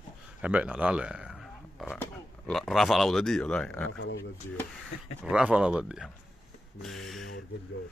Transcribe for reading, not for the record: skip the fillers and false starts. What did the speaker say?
E beh, Natale, Rafa Laudadio, dai. Rafa Laudadio. Rafa Laudadio. Ne orgoglioso.